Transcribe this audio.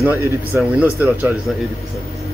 Not 80%. We know state of charge is not 80%.